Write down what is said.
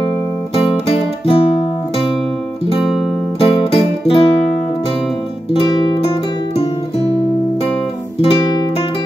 (no speech)